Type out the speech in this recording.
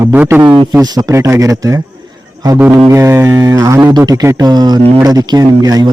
Boating fees separate ಆಗಿರುತ್ತೆ. ಹಾಗೂ ನಿಮಗೆ ಆನೆದು ಟಿಕೆಟ್ ನೋಡೋದಕ್ಕೆ ನಿಮಗೆ 50.